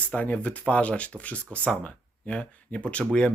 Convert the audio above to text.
W stanie wytwarzać to wszystko same. Nie? Nie potrzebujemy.